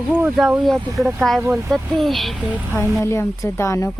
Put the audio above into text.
हो, जाऊया तिकडं, काय बोलतात ते. ते फायनली आमचं दाणं.